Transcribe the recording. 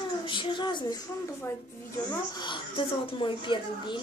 Вообще разный фон бывает в видео, но вот это вот мой первый.